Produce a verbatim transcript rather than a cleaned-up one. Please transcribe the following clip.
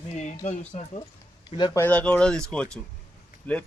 మీ ఇంట్లో చూసినట్టు పిల్లర్ పై దాకా కూడా తీసుకోవచ్చు. లే.